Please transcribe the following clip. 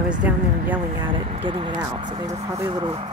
I was down there yelling at it and getting it out, so they were probably a little